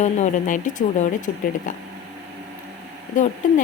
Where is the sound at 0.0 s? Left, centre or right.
Left.